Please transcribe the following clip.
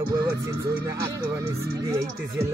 Boy wat sê so na agter van die CD, hy is julle.